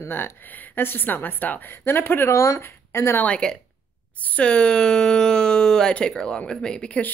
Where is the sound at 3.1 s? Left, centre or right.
Centre.